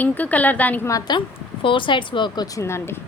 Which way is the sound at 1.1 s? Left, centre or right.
Left.